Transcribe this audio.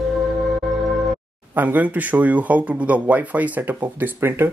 I'm going to show you how to do the Wi-Fi setup of this printer.